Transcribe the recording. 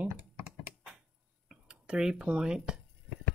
3.